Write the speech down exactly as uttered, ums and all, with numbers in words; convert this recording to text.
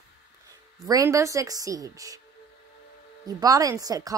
Rainbow Six Siege. You bought it instead of Call.